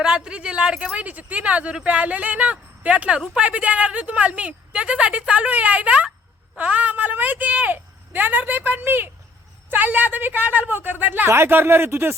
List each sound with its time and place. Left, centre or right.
0.0 s a woman's voice: centre; by 12.1 s right